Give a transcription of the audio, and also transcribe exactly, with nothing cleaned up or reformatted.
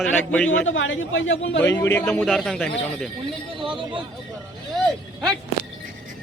Direct बैलजोडी. तो भाड्याचे पैसे आपण. बैलजोडी एकदम उदार सांगताय मित्रांनो ते. उन्नीस बीस हुआ तो कुछ. हट.